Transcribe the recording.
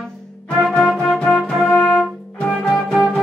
(no speech)